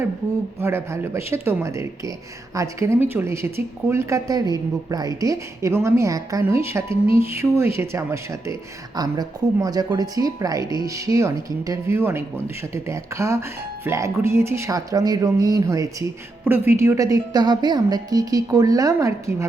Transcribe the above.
বুক ভরা ভালোবাসা তোমাদেরকে। আজকের আমি চলে এসেছি কলকাতার রেনবো প্রাইডে এবং আমি একা নই, সাথে নিশু এসেছে আমার সাথে। আমরা খুব মজা করেছি প্রাইডে এসে, অনেক ইন্টারভিউ, অনেক বন্ধুর সাথে দেখা, ফ্ল্যাগ উড়িয়েছি, সাত রঙের রঙিন হয়েছি। পুরো ভিডিওটা দেখতে হবে আমরা কি কি করলাম আর কীভাবে।